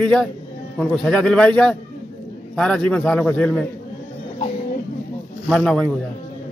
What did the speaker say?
जाए, उनको सजा दिलवाई जाए, सारा जीवन सालों का जेल में मरना वहीं हो जाए।